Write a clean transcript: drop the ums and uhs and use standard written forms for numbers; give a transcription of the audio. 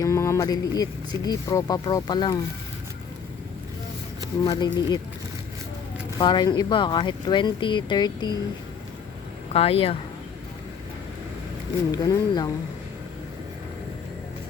Yung mga maliliit, sige, propa-propa lang. Yung maliliit. Para yung iba, kahit 20, 30, kaya. Ganun lang.